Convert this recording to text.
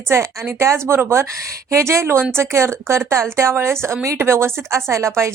आहे. आणि त्याचबरोबर हे जे लोणचं करताल त्यावेळेस मीठ व्यवस्थित असायला पाहिजे.